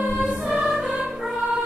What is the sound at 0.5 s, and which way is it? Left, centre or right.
Music, centre.